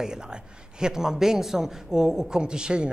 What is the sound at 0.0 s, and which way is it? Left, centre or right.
A man's voice, centre.